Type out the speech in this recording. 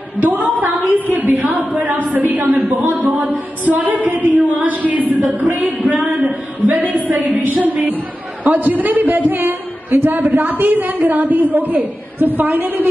दोनों फैमिलीज के बिहाफ पर आप सभी का मैं बहुत बहुत स्वागत करती हूँ आज के इस the great grand wedding celebration में। और जितने भी बैठे हैं, entire Baratis and Gharatis, okay, so finally.